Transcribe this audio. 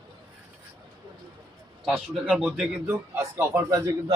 400 টাকার মধ্যে কিন্তু আজকে অফার প্রাইসে কিন্তু।